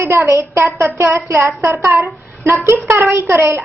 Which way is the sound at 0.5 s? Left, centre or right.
Right.